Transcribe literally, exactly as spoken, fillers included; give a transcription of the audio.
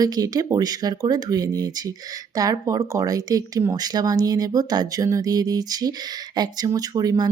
কেটে পরিষ্কার করে ধুয়ে নিয়েছি। তারপর কড়াইতে একটি মশলা বানিয়ে নেব, তার জন্য দিয়ে দিয়েছি এক চামচ পরিমাণ।